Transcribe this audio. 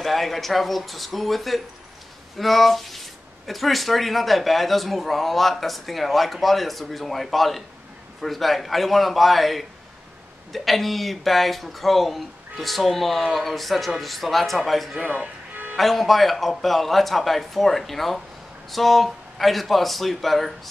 Bag. I traveled to school with it. You know, it's pretty sturdy, not that bad. It doesn't move around a lot. That's the thing I like about it. That's the reason why I bought it for this bag. I didn't want to buy any bags from Chrome, the Soma, or etc., just the laptop bags in general. I don't want to buy a laptop bag for it, you know? So I just bought a sleeve better.